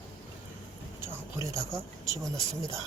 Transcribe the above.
자, 불에다가 집어넣습니다.